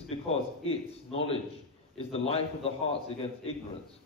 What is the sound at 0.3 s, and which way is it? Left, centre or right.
A man's voice, centre.